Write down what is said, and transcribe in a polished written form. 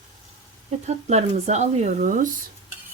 Ve tatlarımızı alıyoruz.